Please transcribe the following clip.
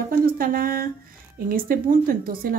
Cuando está en este punto, entonces la